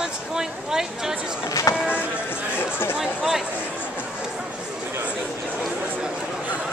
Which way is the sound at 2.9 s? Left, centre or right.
Centre.